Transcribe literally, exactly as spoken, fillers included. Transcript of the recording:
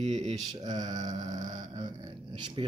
Hier is uh, een